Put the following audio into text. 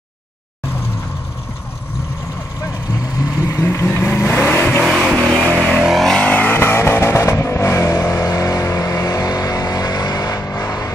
(no speech)